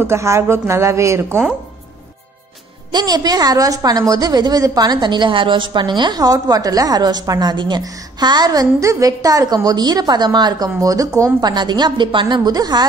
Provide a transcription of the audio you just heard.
உங்களுக்கு hair growth நல்லாவே இருக்கும். தென் எப்பயும் ஹேர் வாஷ் பண்ணும்போது வெது வெதுப்பான தண்ணியில் ஹேர் வாஷ் பண்ணுங்கள். ஹாட் வாட்டரில் ஹேர் வாஷ் பண்ணாதீங்க. ஹேர் வந்து வெட்டாக இருக்கும்போது, ஈரப்பதமாக இருக்கும்போது கோம் பண்ணாதீங்க. அப்படி பண்ணும்போது ஹேர்